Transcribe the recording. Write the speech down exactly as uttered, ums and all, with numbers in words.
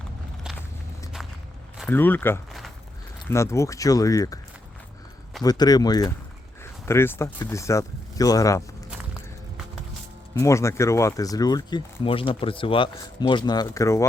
Люлька на двох чоловік витримує триста п'ятдесят кілограм. Можна керувати з люльки, можна працювати, можна керувати.